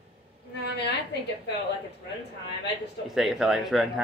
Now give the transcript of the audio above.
No, I mean, I think it felt like its runtime. I just don't. You think it felt like its runtime?